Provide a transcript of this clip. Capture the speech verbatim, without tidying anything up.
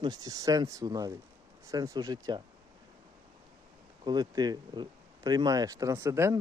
Сенсу навіть, сенсу життя. Коли ти приймаєш трансцендентне,